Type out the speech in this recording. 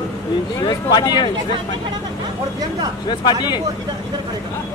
श्रेयस पाटी है, और प्रियंका श्रेयस पाटी है। इधर इधर खड़े।